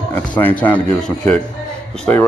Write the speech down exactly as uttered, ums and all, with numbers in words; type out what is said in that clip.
at the same time to give it some kick. So stay right.